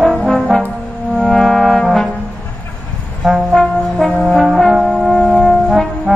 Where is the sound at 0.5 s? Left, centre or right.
Centre.